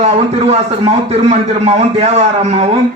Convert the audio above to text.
திருவாசகமாவும் திருமந்திரமாவும் தேவாரமாவும்.